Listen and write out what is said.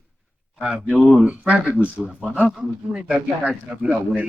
မျိုးပန်းတကူဆိုတာပေါ့နော်။ 35 ပြီးတော့ဝယ်